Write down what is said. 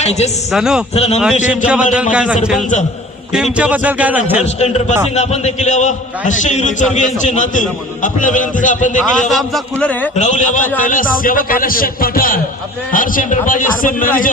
धनु, चला, नामदेव टीमच्या बद्दल काय सांगशील? टीमच्या बद्दल काय सांगशील? हर्ष एंटरप्राइजेस, आपण देखील यावं. हर्ष हिरू चोरगे यांचे नातू, आपल्या विनंतीचा आपण देखील यावं. आमचा कूलर आहे. राहुल यावा, कैलास यावा, कैलास शेठ पठाण, हर्ष एंटरप्राइजेसचे मॅनेजर.